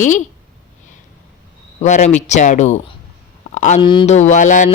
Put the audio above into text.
వరమిచ్చాడు. అందువలన.